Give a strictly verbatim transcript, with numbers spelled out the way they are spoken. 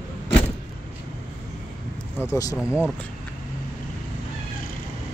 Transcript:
L'attache remorque.